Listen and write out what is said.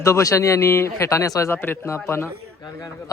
बुद्धभूषण यांनी फेटा नेसवायचा प्रयत्न पण.